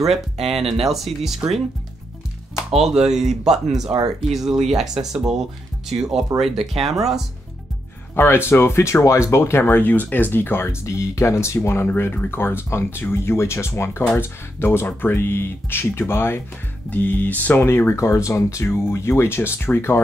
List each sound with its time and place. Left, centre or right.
0.0 s speech: centre
2.7 s speech: centre
8.2 s speech: left
11.9 s speech: left
17.6 s speech: left